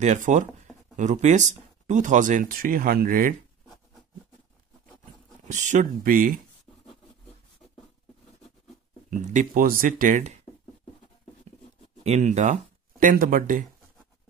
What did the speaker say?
Therefore, rupees 2300 should be deposited in the 10th birthday.